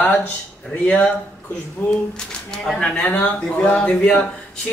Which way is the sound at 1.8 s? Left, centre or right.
Left.